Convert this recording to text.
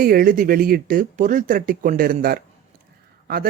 எழுதி வெளியிட்டு பொருள் திரட்டிக் கொண்டிருந்தார்.